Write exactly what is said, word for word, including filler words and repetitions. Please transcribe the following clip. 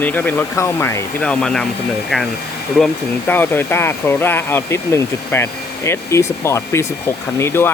นี้ก็เป็นรถเข้าใหม่ที่เรามานำเสนอกัน รวมถึงเจ้า Toyota Corolla Altis หนึ่งจุดแปด S E Sport ปี สิบหก คันนี้ด้วย